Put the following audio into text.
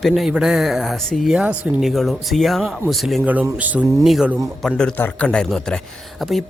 പിന്നെ ഇവിടെ സിയാ സുന്നികളും സിയാ മുസ്ലിങ്ങളും സുന്നികളും പണ്ടൊരു തർക്കം ഉണ്ടായിരുന്നു അത്രേ. അപ്പോൾ ഈ